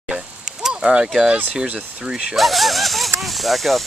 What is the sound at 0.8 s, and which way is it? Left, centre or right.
Speech, centre.